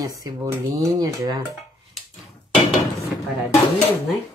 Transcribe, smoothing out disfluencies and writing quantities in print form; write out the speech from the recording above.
Minha cebolinha já separadinha, né?